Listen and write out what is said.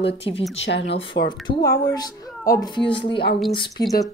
TV channel for 2 hours. Obviously, I will speed up.